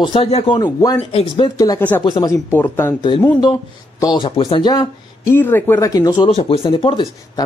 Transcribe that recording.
Apostar ya con 1xBet, que es la casa de apuesta más importante del mundo. Todos apuestan ya. Y recuerda que no solo se apuesta en deportes.